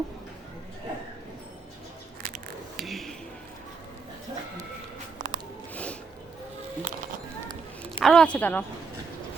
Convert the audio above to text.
আরও আছে, দাঁড়াও।